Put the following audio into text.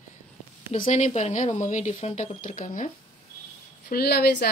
டிசைனே பாருங்கள், ரொம்பவே டிஃப்ரெண்ட்டாக கொடுத்துருக்காங்க. ஃபுல்லாகவே.